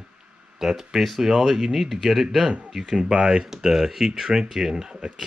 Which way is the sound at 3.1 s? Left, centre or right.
Right.